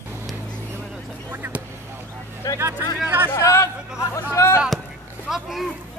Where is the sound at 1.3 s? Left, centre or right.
Right.